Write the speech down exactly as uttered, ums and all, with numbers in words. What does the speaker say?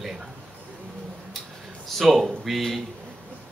Land. So we.